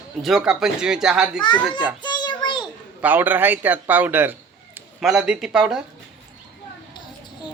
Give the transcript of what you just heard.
झोका पंचमीच्या हार्दिक शुभेच्छा. पावडर आहे त्यात, पावडर मला देती पावडर.